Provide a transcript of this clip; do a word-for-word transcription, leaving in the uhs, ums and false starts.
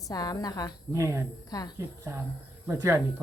สามนะคะ แม่น ค่ะ สิบสามเมื่อเทื่อนี่